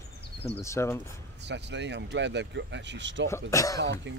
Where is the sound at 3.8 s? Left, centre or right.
Right.